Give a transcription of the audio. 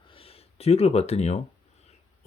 뒤에 걸 봤더니요.